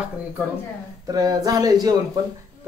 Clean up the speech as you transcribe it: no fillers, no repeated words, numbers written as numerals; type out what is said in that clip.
भाकरी करून. तर झालंय जेवण पण.